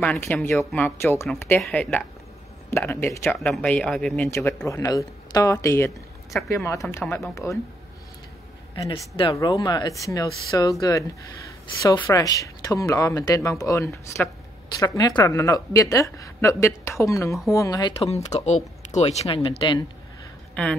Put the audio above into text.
បានខ្ញុំយកមកចូលក្នុងផ្ទះហើយដាក់នៅបៀតកញ្ចក់ដើម្បីឲ្យវាមានជីវិតរស់នៅតទៀតស្លឹកវាមកធំធំហើយបងប្អូន And it's the aroma, it smells so good, so fresh. ធំល្អមែនទែនបងប្អូនស្លឹកនេះគ្រាន់តែនៅបៀតធំនឹងហួងហើយធំក្រអូបគួរឲ្យឆ្ងាញ់មែនទែន។ And